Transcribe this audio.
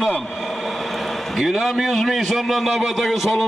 Gilam 100 ming so'mdan navbatdagi solim.